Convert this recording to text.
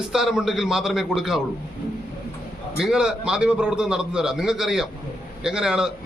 അടിസ്ഥാനമുണ്ടെങ്കിൽ മാത്രമേ കൊടുക്കാവുള്ളൂ. നിങ്ങൾ മാധ്യമപ്രവർത്തനം നടത്തുന്നവരാ, നിങ്ങൾക്കറിയാം എങ്ങനെയാണ്.